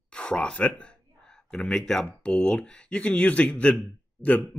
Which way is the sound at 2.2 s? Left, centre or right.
Centre.